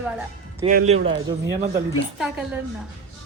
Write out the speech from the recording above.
વાળા. તે લેવડાય જો, મેં નતા લીધા. પિસ્તા કલરના.